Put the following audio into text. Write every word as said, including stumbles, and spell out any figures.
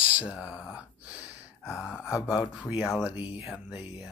uh, uh, about reality and the.